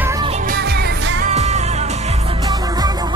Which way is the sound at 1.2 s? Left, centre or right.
Right.